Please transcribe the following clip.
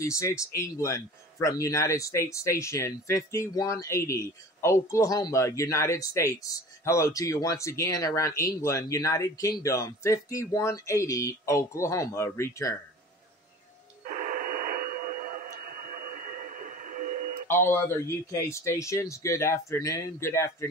6 England from United States Station 5180, Oklahoma, United States. Hello to you once again around England, United Kingdom, 5180, Oklahoma, return. All other UK stations, good afternoon, good afternoon.